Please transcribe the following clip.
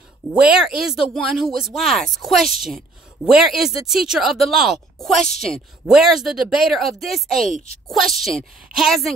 Where is the one who is wise? Question. Where is the teacher of the law? Question. Where is the debater of this age? Question. Hasn't